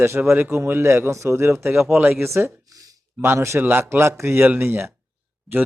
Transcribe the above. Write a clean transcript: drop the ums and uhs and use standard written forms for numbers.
দেশের বাড়ি কুমিল্লা, এখন সৌদি আরব থেকে পলাই গেছে মানুষের লাখ লাখ রিয়াল নিয়ে।